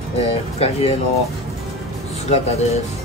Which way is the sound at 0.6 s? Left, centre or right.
Centre.